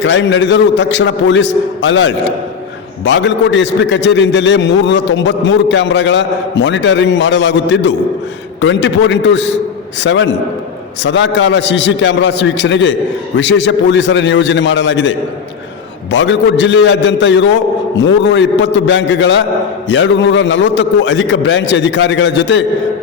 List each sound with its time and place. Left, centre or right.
0.0 s a man's voice: left
16.1 s a man's voice: left